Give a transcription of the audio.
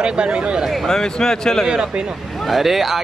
एक बार पहनो जरा। मैम इसमें अच्छे लग रहे हो। पहनो। अरे।